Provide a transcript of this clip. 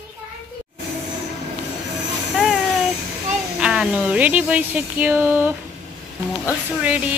आनु रेडी भइसक्यो, म अल्सो रेडी।